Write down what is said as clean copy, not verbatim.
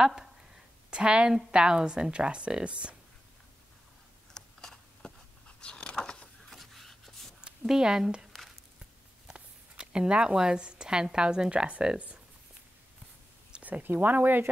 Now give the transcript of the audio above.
Up 10,000 dresses. The end. And that was 10,000 Dresses. So if you want to wear a dress,